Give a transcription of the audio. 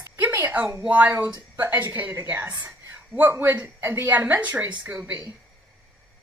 Give me a wild but educated guess. What would the elementary school be?